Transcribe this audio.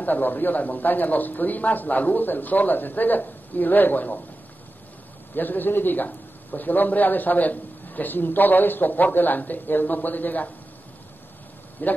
Los ríos, las montañas, los climas, la luz, el sol, las estrellas y luego el hombre. ¿Y eso qué significa? Pues que el hombre ha de saber que sin todo esto por delante, él no puede llegar. Mira.